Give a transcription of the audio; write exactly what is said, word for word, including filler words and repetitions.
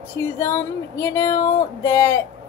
to them, you know, that